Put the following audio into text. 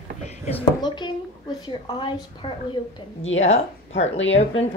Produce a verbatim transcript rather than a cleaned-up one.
Is looking with your eyes partly open. Yeah, partly open.